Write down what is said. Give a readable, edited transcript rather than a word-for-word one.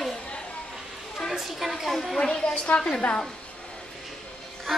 When is he gonna come back? What are you guys talking about?